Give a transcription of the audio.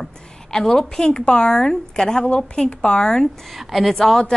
And a little pink barn, gotta have a little pink barn, and it's all done.